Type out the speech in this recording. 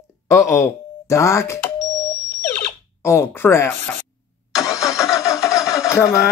Uh-oh. Doc? Oh, crap. Come on.